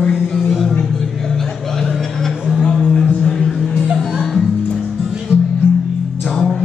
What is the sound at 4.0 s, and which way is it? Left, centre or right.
Music, centre.